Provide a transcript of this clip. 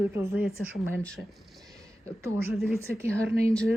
То здається, що менше. Тоже дивіться, який гарний інжир.